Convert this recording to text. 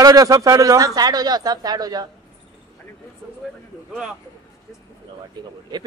हो जाओ, सब साइड हो जाओ। सब साइड हो जाओ, सब साइड हो जाओ।